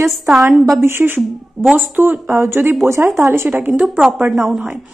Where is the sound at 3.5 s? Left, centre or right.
Right.